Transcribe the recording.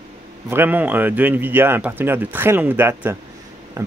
vraiment de Nvidia, un partenaire de très longue date, un